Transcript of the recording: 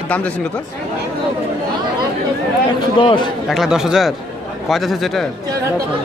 দাম চাইছেন কত? 110। 1,10,000। কয় দাঁত হয়েছে এটা?